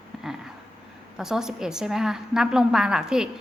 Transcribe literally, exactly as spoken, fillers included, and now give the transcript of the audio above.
อ่า ต่อโซ่สิบเอ็ดใช่ไหมคะ นับลงมาหลักที่